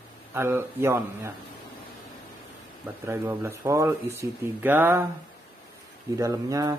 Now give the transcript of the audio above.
Alion ya. Baterai 12 volt, isi 3, di dalamnya.